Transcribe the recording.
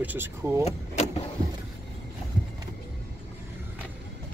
Which is cool.